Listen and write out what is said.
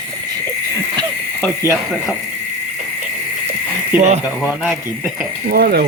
พ่อเคียบนะครับ ตี้ไหนก็ผ่อน่ากิ๋นแต๊ ว่าแต่